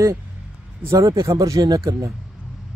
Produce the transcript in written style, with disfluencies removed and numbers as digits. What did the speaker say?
Zarwê pêxember jê nekirine.